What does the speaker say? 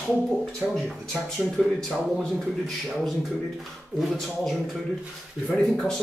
Whole book tells you the taps are included, towel warmers included, showers included, all the tiles are included. If anything costs